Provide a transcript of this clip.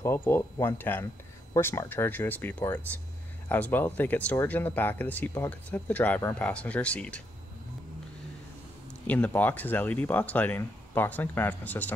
12 volt 110 or SmartCharge USB ports. As well, they get storage in the back of the seat pockets of the driver and passenger seat. In the box is LED box lighting, BoxLink management system,